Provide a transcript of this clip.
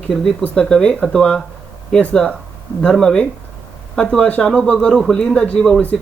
ಖಿರ್ದಿ ಪುಸ್ತಕವೇ ಅಥವಾ ಎಸ್ ಧರ್ಮವೇ ಅಥವಾ ಶಾನುಭೋಗರು ಹುಲಿಯಿಂದ ಜೀವ ಉಳಿಸಿ.